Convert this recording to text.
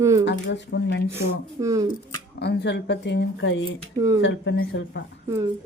ಅರ್ಧ ಸ್ಪೂನ್ ಮೆಣಸು, ಒಂದು ಸ್ವಲ್ಪ ತೆಂಗಿನಕಾಯಿ, ಸ್ವಲ್ಪನೇ ಸ್ವಲ್ಪ.